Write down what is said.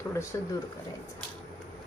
थोडंसं दूर करायचं.